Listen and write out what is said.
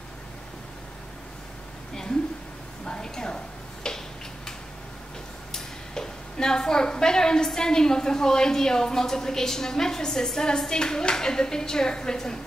N by L. Now, for better understanding of the whole idea of multiplication of matrices, let us take a look at the picture written